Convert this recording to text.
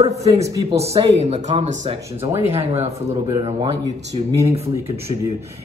Of things people say in the comment sections. I want you to hang around for a little bit and I want you to meaningfully contribute.